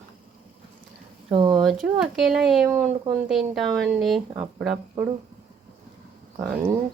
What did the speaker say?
రోజు ఒకేలా ఏం వండుకొని తింటామండి, అప్పుడప్పుడు.